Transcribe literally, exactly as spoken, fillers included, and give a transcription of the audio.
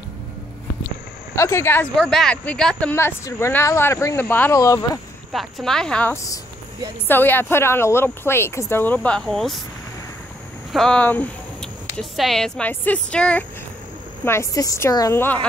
Okay, guys, we're back. We got the mustard. We're not allowed to bring the bottle over back to my house. So we had put on a little plate because they're little buttholes. Um, just saying, it's my sister, my sister-in-law.